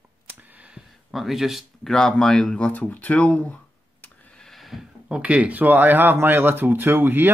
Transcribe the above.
Let me just grab my little tool. Okay, so I have my little tool here.